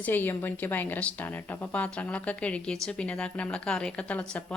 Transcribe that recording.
ചെയ്യുമ്പോൾ എനിക്ക് ഭയങ്കര ഇഷ്ടമാണ് കേട്ടോ. അപ്പോൾ പാത്രങ്ങളൊക്കെ കഴുകി വെച്ച് പിന്നെ ഇതാക്കണം നമ്മളെ കറിയൊക്കെ തിളച്ചപ്പോൾ.